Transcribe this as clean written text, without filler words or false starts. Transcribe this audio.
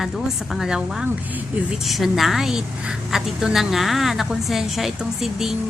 Sa pangalawang eviction night. At ito na nga, nakonsensya itong si Ding.